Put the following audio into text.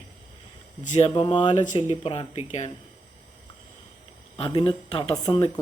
ജപമാല ചൊല്ലി പ്രാർത്ഥിക്കാൻ അതിന് തടസ്സം നിൽക്കുന്ന.